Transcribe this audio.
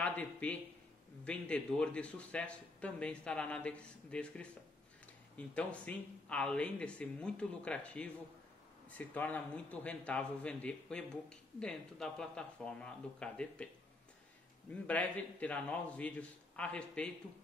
KDP Vendedor de Sucesso, também estará na descrição. Então sim, além de ser muito lucrativo, se torna muito rentável vender o e-book dentro da plataforma do KDP. Em breve terá novos vídeos a respeito.